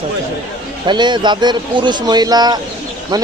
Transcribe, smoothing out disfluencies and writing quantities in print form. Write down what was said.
তাহলে যাদের পুরুষ মহিলা মানে।